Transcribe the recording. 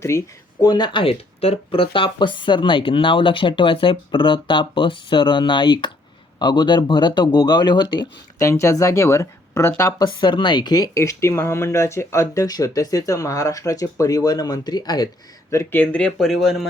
कोण आहेत? तर प्रताप सरनाईक. नाव लक्षात ठेवायचं आहे, प्रताप सरनाईक. अगोदर भरत गोगावले होते, त्यांच्या जागेवर प्रताप सरनाईक हे ST महामंडळाचे अध्यक्ष तसेच महाराष्ट्राचे परिवहन मंत्री आहेत. तर केंद्रीय परिवहन